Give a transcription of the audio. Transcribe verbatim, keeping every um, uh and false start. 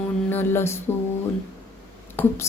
लसूण खूप.